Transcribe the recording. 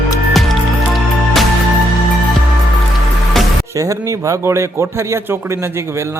શહેરની ભાગોળે કોઠારિયા ચોકડી નજીક વેલના.